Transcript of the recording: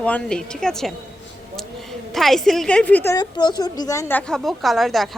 Only, ঠিক আছে? থাই সিল্কের ভিতরে প্রচুর ডিজাইন দেখাবো, কালার দেখাবো।